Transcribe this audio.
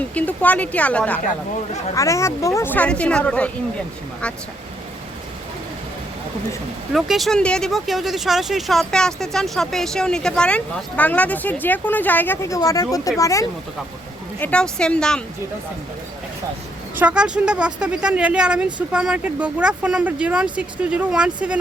কিন্তু কোয়ালিটি আলাদা। Quality আলাদা। 2.5 হাত বহর, 3.5 হাত বহর। ওটা ইন্ডিয়ান সীমা। আচ্ছা। খুবই সুন্দর। লোকেশন দিয়ে দিব, কেউ যদি সরাসরি শপে আসতে চান শপে এসেও নিতে পারেন, বাংলাদেশের যে কোনো জায়গা থেকে অর্ডার করতে পারেন। মতো কাপড়টা খুবই। এটাও সেম দাম। জি, এটাও সেম দাম, 180। সকাল সন্ধ্যা বস্ত্রবিতান, railway Alamin super market, Bogura. Phone number 0162017।